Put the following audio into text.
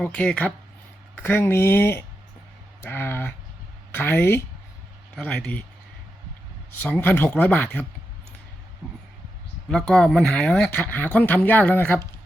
โอเคครับ เครื่องนี้ ขาย เท่าไหร่ดี 2,600 บาทครับ แล้วก็มันหาคนทำยากแล้วนะครับ